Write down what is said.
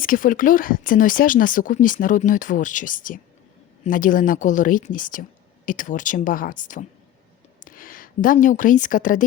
Фольклор – це неосяжна сукупність народної творчості, наділена колоритністю і творчим багатством. Давня українська традиція.